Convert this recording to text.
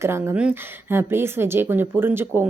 கேட்குறாங்க. ப்ளீஸ் விஜய் கொஞ்சம் புரிஞ்சுக்கோங்க.